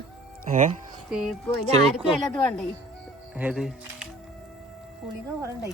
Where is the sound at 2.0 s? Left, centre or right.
Centre.